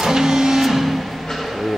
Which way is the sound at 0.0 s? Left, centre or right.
Centre.